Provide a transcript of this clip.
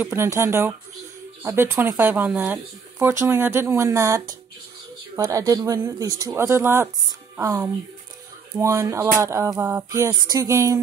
Super Nintendo. I bid 25 on that. Fortunately, I didn't win that, but I did win these two other lots. One, a lot of PS2 games.